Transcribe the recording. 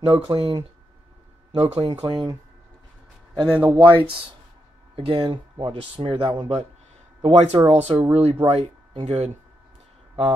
No clean, no clean, clean. And then the whites, again, well, I just smeared that one, but the whites are also really bright and good.